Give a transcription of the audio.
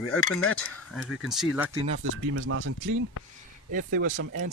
We open that. As we can see, luckily enough, this beam is nice and clean. If there was some ants